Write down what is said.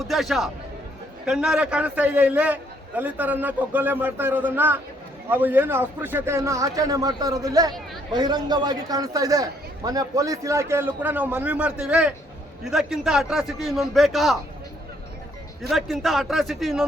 ಉದ್ದೇಶ ಕಣ್ಣಾರೆ ಕಾಣಿಸ್ತಾ ಇದೆ. ಇಲ್ಲಿ ದಲಿತರನ್ನ ಕೊಗ್ಗೊಲೆ ಮಾಡ್ತಾ ಇರೋದನ್ನ ಹಾಗೂ ಏನು ಅಸ್ಪೃಶ್ಯತೆಯನ್ನ ಆಚರಣೆ ಮಾಡ್ತಾ ಇರೋದಿಲ್ಲ ಬಹಿರಂಗವಾಗಿ ಕಾಣಿಸ್ತಾ ಇದೆ. ಮೊನ್ನೆ ಪೊಲೀಸ್ ಇಲಾಖೆಯಲ್ಲೂ ಕೂಡ ನಾವು ಮನವಿ ಮಾಡ್ತೀವಿ, ಇದಕ್ಕಿಂತ ಅಟ್ರಾಸಿಟಿ ಇನ್ನೊಂದು ಬೇಕಾ? ಇದಕ್ಕಿಂತ ಅಟ್ರಾಸಿಟಿ ಇನ್ನೊಂದು.